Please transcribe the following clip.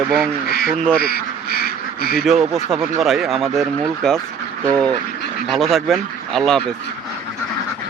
এবং সুন্দর ভিডিও উপস্থাপন করাই আমাদের মূল কাজ। তো ভালো থাকবেন, আল্লাহ হাফেজ।